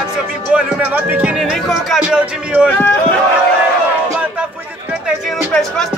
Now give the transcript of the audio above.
Seu pimpolho, o menor pequenininho com o cabelo de miojo. Tá fudido com no pescoço.